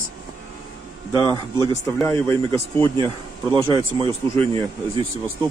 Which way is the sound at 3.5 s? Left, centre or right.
Right.